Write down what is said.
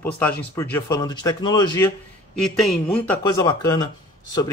Postagens por dia falando de tecnologia e tem muita coisa bacana sobre.